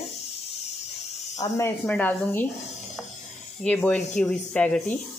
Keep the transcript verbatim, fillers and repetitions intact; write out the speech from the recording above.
अब मैं इसमें डाल दूँगी ये बॉईल की हुई स्पैगेटी।